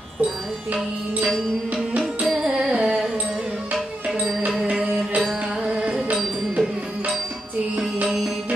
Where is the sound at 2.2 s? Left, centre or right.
Centre.